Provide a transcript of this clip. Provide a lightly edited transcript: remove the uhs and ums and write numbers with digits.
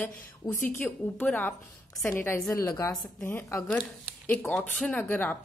उसी के ऊपर आप सैनिटाइजर लगा सकते हैं। अगर एक ऑप्शन अगर आप।